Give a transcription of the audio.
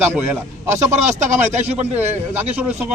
जांभो याला असं परत असतं का माहिती? त्याशिवाय पण नागेश्वर.